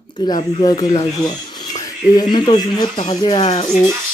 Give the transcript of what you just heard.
Que la joie, que la joie. Et maintenant, je vais parler au.